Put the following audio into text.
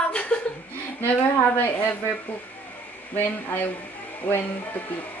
Never have I ever pooped when I went to pee.